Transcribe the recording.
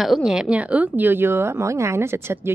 Ướt nhẹp nha, ướt vừa vừa, mỗi ngày nó xịt xịt vừa.